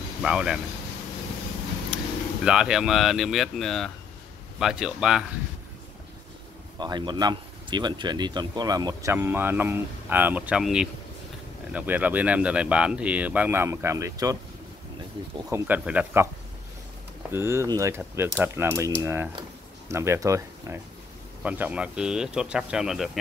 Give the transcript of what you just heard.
Báo đèn này. Giá thì em niêm yết 3,3 triệu, bảo hành 1 năm, phí vận chuyển đi toàn quốc là 100.000. Đặc biệt là bên em đợt này bán thì bác nào mà cảm thấy chốt đấy thì cũng không cần phải đặt cọc, cứ người thật việc thật là mình làm việc thôi. Đấy. Quan trọng là cứ chốt chắc cho em là được nhé.